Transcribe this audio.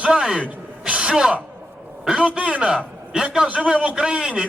Вважають, що людина, яка живе в Україні.